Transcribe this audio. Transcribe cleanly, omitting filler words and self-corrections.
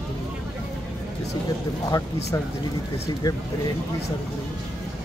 किसी के दिमाग की सर्जरी, किसी के ब्रेन की सर्जरी।